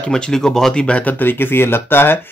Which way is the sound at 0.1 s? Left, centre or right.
Centre.